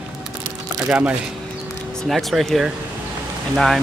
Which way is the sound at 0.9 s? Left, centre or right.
Centre.